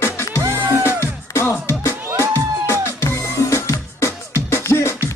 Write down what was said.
Yeah.